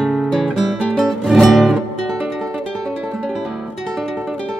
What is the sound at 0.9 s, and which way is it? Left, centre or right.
Music, centre.